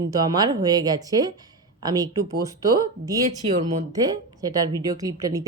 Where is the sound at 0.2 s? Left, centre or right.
Centre.